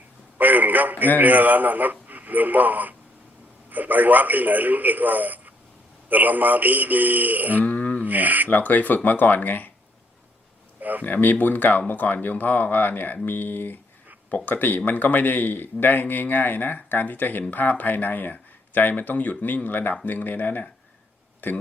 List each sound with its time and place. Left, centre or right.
0.3 s speech: right
7.6 s a sound: left
8.0 s speech: right
8.4 s a man's voice: left
10.8 s a sound: right
11.0 s a man's voice: left